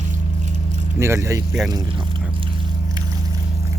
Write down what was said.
นี่ก็เหลืออีกแปลงหนึ่งพี่น้องครับ